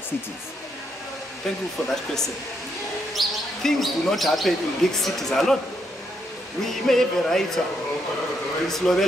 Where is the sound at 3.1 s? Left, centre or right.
Centre.